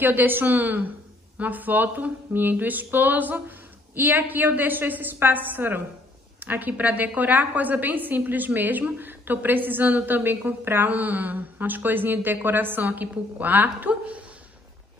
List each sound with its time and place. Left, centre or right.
0.0 s a woman's voice: right